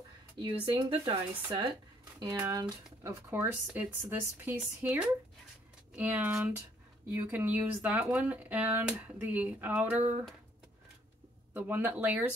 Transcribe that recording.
using the die set. And of course it's this piece here, and you can use that one and the outer, the one that layers.